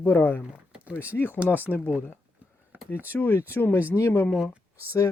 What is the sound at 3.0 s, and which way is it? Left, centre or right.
Speech, left.